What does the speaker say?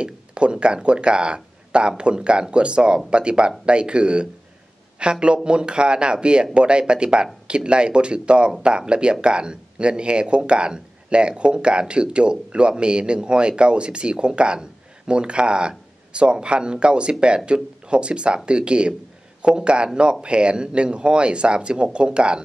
ຜົນການກວດກາຕາມຜົນການກວດສອບປະຕິບັດໄດ້ຄື ຫັກລົບມູນຄ່າໜ້າວຽກບໍ່ໄດ້ປະຕິບັດ, ຄິດໄລ່ບໍ່ຖືກຕ້ອງຕາມລະບຽບການ, ເງິນແຮ່ໂຄງການ ແລະ ໂຄງການຖືກໂຈະ ລວມມີ 194 ໂຄງການ, ມູນຄ່າ 2098.63 ຕື້ກີບ, ໂຄງການນອກແຜນ 136 ໂຄງການ.